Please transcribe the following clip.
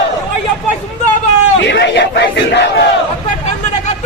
DYFI Zindabad. DYFI.